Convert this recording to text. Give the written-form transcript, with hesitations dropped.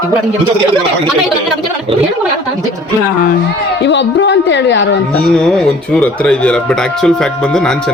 ಇವೊಬ್ರು ಅಂತ ಹೇಳು, ಯಾರು ಅಂತ. ನೀನು ಒಂಚೂರು ಹತ್ರ ಇದೆಯಲ್ಲ, but actual fact ಬಂದು ನಾನು.